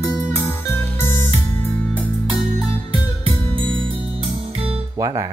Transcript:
Quá đã.